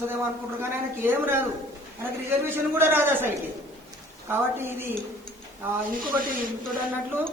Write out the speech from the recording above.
అనుకుంటారు, కానీ ఆయనకి ఏం రాదు, ఆయనకి రిజర్వేషన్ కూడా రాదు అసలుకి. కాబట్టి ఇది ఇంకొకటి మిత్రుడు అన్నట్లు.